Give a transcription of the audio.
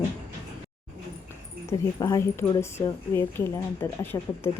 तर हे पहा, हे थोडंसं वेअर केल्यानंतर अशा पद्धतीने.